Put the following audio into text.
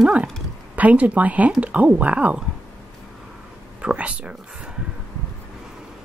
No. Painted by hand. Oh, wow. Impressive.